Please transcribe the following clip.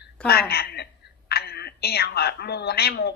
ค่ะ บ้านนั้น อันอีหยังก็หมู่ในหมู่